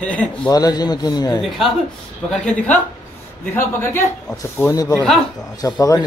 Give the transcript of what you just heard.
बालाजी में क्यों नहीं आए? दिखाओ पकड़ के, दिखाओ दिखाओ पकड़ के। अच्छा कोई नहीं पकड़ सकता। अच्छा पकड़।